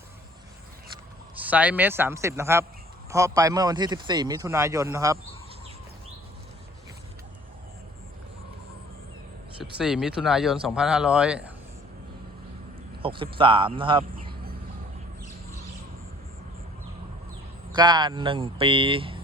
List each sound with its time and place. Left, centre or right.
1.4 s speech: centre
9.7 s speech: centre
13.0 s speech: centre
17.7 s speech: centre